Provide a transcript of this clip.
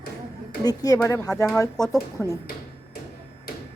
দেখি এবারে ভাজা হয় কতক্ষণে।